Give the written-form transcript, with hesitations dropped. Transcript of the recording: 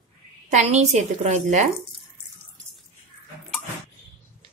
தண்ணி சேர்த்துக்கிறோம் இதில்.